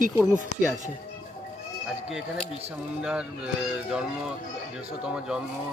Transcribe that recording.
কি কর্মসূচি আছে? আজকে এখানে বিরসা মুন্ডার জন্ম 150তম জন্ম।